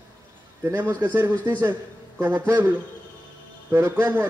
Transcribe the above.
Tenemos que hacer justicia como pueblo, pero ¿cómo?